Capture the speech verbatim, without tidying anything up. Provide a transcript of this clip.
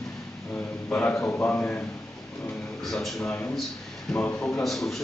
Baracka Obamy zaczynając, ma pokaz.